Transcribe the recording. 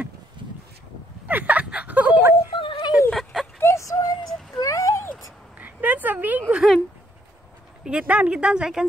Oh my! This one's great! That's a big one. Get down, get down so I can